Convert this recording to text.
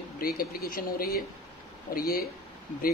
Break application हो रही है और ये ब्रेक।